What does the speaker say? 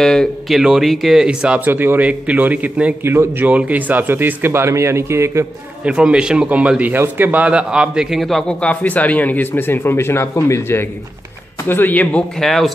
Calorie के हिसाब से होती है और एक कैलोरी कितने किलो जूल के हिसाब से होती है, इसके बारे में यानी कि एक इन्फॉर्मेशन मुकम्मल दी है। उसके बाद आप देखेंगे तो आपको काफ़ी सारी यानी कि इसमें से इन्फॉर्मेशन आपको मिल जाएगी। दोस्तों ये बुक है।